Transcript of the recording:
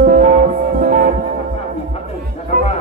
อีกครั้งหนึ่งนะครับว่า